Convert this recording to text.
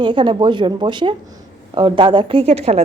এখানে বসবেন, বসে ওর দাদা ক্রিকেট খেলা।